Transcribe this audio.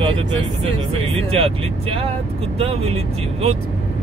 Вот это, смотри, летят, летят, куда вы летите? Вот.